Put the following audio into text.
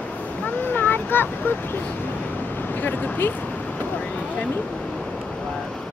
Mama, I've got good piece. You got a good piece? Show me.